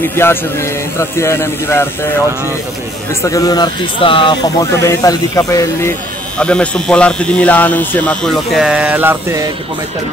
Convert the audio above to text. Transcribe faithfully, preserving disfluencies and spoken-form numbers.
Mi piace, mi intrattiene, mi diverte. Oggi, visto che lui è un artista, fa molto bene i tagli di capelli, abbiamo messo un po' l'arte di Milano insieme a quello che è l'arte che può mettere.